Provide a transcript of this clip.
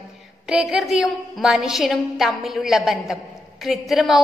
പ്രകൃതിയും മനുഷ്യനും തമ്മിലുള്ള ബന്ധം കൃത്രിമവും.